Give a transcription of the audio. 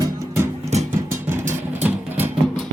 (no speech)